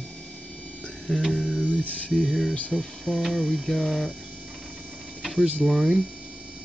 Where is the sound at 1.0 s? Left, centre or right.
Centre.